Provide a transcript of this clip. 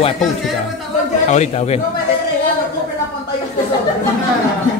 Puchica. Ahorita, ok. No me dé regalo, compre la pantalla usted solo.